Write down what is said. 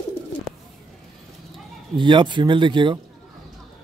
ये आप फीमेल देखिएगा।